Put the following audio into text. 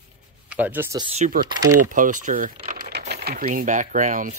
But just a super cool poster, green background.